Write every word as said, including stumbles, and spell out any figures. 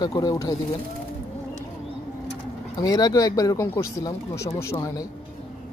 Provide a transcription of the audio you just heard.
করে উঠাই দিবেন। আমি এর আগেও একবার এরকম করছিলাম, কোনো সমস্যা হয় নাই।